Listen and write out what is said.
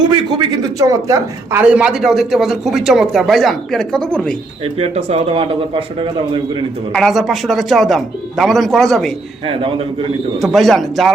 খুবই খুবই কিন্তু চমৎকার। আর এই মাদিটাও দেখতে পাচ্ছেন খুবই চমৎকার। ভাইজান, পেয়ার কত পড়বে? এই পেয়ারটা চাওয়া দাম 8,500 টাকা, দামাদামি করে নিতে পারবে। 8,500 টাকা চাওয়া দাম, দামাদামি করা যাবে? হ্যাঁ, দামাদামি করে নিতে পারবে। তো ভাইজান, যারা